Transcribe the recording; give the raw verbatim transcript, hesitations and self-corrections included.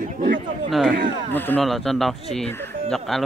Nè, một tụi nó là chân đầu chỉ giặc.